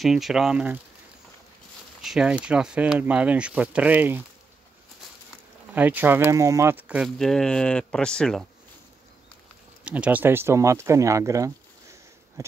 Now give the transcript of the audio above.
5 rame. Și aici la fel, mai avem și pe 3. Aici avem o matcă de prăsâlă. Aceasta este o matcă neagră.